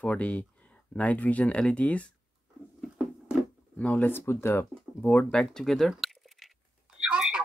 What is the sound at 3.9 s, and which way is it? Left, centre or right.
Speech, left.